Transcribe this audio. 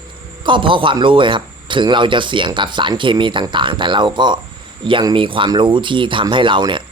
ก็เพราะความรู้ไงครับ ถึงเราจะเสี่ยงกับสารเคมีต่างๆ แต่เราก็ยังมีความรู้ที่ทำให้เราเนี่ย